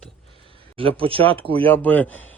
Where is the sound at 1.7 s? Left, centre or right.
Centre.